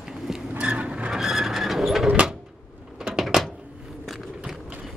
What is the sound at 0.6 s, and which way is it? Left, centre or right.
Vehicle, right.